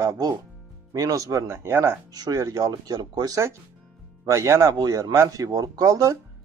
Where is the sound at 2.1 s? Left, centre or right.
Right.